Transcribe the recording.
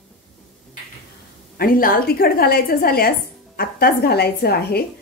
आणि लाल तिखट घालायचं झाल्यास आत्ताच घालायचं आहे.